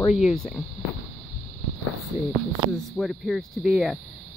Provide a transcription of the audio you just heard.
Using. Let's see, this is what appears to be a